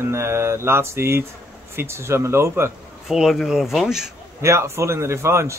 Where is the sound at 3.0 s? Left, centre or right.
Centre.